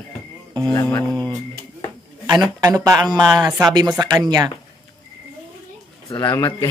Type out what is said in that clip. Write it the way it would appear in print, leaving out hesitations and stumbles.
Salamat. Ano pa ang masabi mo sa kanya? Salamat kay.